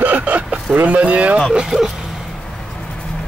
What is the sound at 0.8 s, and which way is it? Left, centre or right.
Speech, right.